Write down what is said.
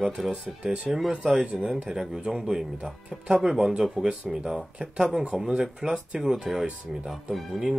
들었을 때 실물 사이즈는 대략 이 정도입니다. Cap top을 먼저 보겠습니다. Cap top은 검은색 플라스틱으로 되어 있습니다. 어떤 무늬는